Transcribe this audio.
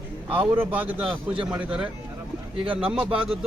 ಅವರ ಭಾಗದ ಪೂಜೆ ಮಾಡಿದ್ದಾರೆ. ಈಗ ನಮ್ಮ ಭಾಗದ್ದು.